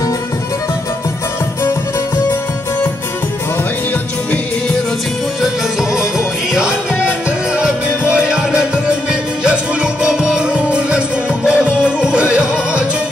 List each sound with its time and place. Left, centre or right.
5.4 s music: centre
6.9 s music: left
7.2 s music: centre